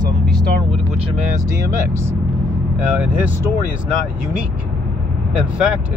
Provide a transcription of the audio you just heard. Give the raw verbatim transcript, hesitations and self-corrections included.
So I'm gonna be starting with, with your man's D M X. Uh, and his story is not unique. In fact,